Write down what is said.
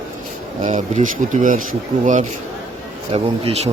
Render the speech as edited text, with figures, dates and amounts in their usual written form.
বৃহস্পতিবার, শুক্রবার এবং কি।